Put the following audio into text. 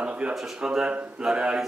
Stanowiła przeszkodę dla realizacji.